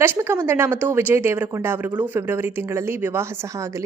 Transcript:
ರಶ್ಮಿಕಾ ಮಂದಣ್ಣ ಮತ್ತು ವಿಜಯ್ ದೇವರಕೊಂಡ ಅವರುಗಳು ಫೆಬ್ರವರಿ ತಿಂಗಳಲ್ಲಿ ವಿವಾಹ ಸಹ ಆಗಲಿದ್ದಾರೆ.